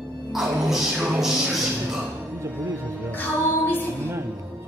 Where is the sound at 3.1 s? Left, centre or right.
Left.